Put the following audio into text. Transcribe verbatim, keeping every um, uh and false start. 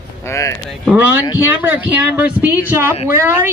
All right. Ron Camber, Camber Speed Shop, where are you?